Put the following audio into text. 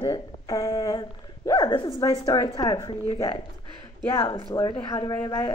And yeah, this is my story time for you guys. Yeah, I was learning how to ride a bike.